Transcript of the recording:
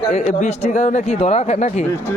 বৃষ্টির কারণে কি ধরা নাকি?